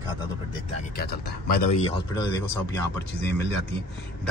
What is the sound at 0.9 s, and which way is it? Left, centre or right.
Speech, left.